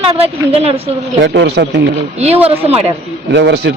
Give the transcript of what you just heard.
ನಡ್ದೈತಿ, ಹಿಂಗ ನಡ್ಸುದ್ರಿ. ಎಷ್ಟು ವರ್ಷ ಆತ್ ಹಿಂಗ? ಈ ವರ್ಷ ಮಾಡ್ಯಾರ. ಇದೇ ವರ್ಷ.